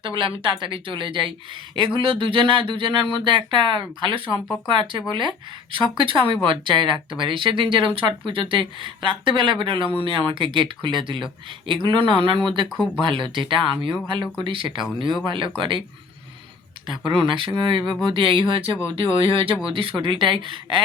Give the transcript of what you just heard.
বলে আমি তাড়াতাড়ি চলে যাই। এগুলো দুজনা দুজনার মধ্যে একটা ভালো সম্পর্ক আছে বলে সব কিছু আমি বজায় রাখতে পারি। সেদিন যেরকম ছট পুজোতে রাত্রেবেলা বেরোলাম, উনি আমাকে গেট খুলে দিল। এগুলো না ওনার মধ্যে খুব ভালো, যেটা আমিও ভালো করি সেটা উনিও ভালো করে। তারপরে ওনার সঙ্গে ওই বৌদি এই হয়েছে, বৌদি ওই হয়েছে, বৌদি শরীরটাই।